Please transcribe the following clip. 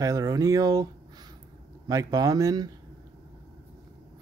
Tyler O'Neill, Mike Baumann.